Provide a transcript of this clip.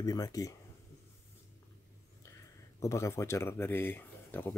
Maki. Gue pakai voucher dari Tokopedia.